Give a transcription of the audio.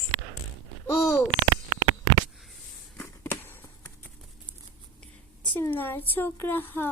Of. Çimler çok rahat.